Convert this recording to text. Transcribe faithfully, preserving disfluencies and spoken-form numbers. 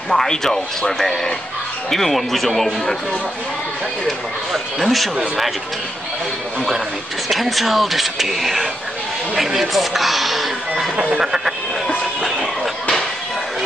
My jokes were bad. Give me one reason why I wouldn't have to. Let me show you a magic trick. I'm gonna make this pencil disappear. And it's gone.